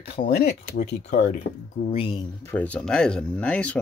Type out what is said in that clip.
Kelenic rookie card, green prism. That is a nice one.